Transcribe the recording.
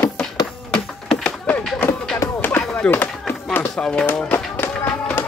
Tuh, Masya Allah.